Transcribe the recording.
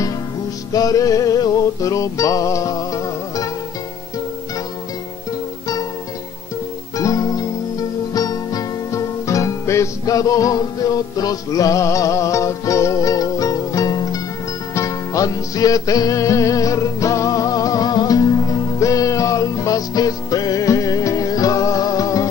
Buscaré otro mar. Tú, pescador de otros lagos, ansia eterna de almas que esperan.